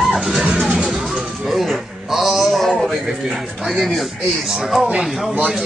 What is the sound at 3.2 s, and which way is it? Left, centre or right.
Speech, centre.